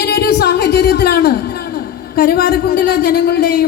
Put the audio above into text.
ഒരു സാഹചര്യത്തിലാണ് കരുവാരക്കുണ്ടിലെ ജനങ്ങളുടെയും